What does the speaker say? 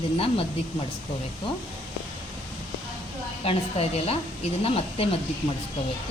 ಇದನ್ನು ಮಧ್ಯಕ್ಕೆ ಮಡಿಸ್ಕೋಬೇಕು. ಕಾಣಿಸ್ತಾ ಇದೆಯಲ್ಲ? ಇದನ್ನು ಮತ್ತೆ ಮಧ್ಯಕ್ಕೆ ಮಡಿಸ್ಕೋಬೇಕು.